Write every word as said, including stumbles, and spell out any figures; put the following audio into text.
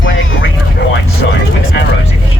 Square green and white signs with arrows in each.